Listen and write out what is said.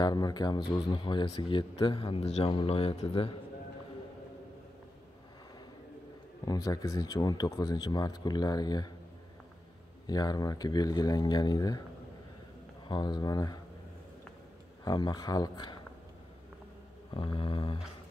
Yarmarkamiz o'z nihoyasiga yetdi. Andijon viloyatida 18-19 mart kunlariga yarmarka belgilangan edi. Hozir mana hamma xalq.